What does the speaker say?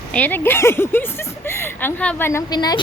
Ayan na guys. Ang haba ng pinag.